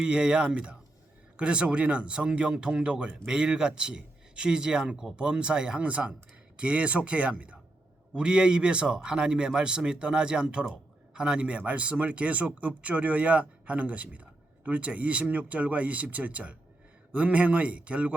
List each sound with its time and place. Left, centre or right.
0.0 s speech: centre
8.1 s a man's voice: right